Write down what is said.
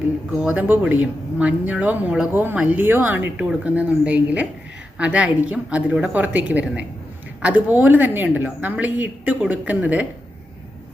ഗോതമ്പ് പൊടിയും മഞ്ഞളോ മുളകോ മല്ലിയോ ആണ് ഇട്ട് കൊടുക്കുന്നതെന്നുണ്ടെങ്കിൽ അതായിരിക്കും അതിലൂടെ പുറത്തേക്ക് വരുന്നത്. അതുപോലെ തന്നെയുണ്ടല്ലോ നമ്മൾ ഈ ഇട്ട് കൊടുക്കുന്നത്.